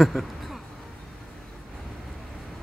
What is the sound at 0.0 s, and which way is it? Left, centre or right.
Speech, centre.